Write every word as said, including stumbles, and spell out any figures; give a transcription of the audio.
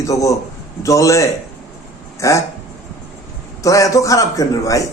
তোকে জলে? হ্যাঁ, তোরা এত খারাপ কেন রে ভাই?